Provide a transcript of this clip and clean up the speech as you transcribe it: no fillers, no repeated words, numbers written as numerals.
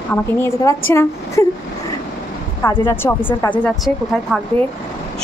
আমাকে নিয়ে যেতে পারছে না, কাজে যাচ্ছে, অফিসের কাজে যাচ্ছে, কোথায় থাকবে।